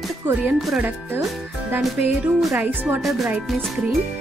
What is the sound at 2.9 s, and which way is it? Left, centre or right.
Speech, centre.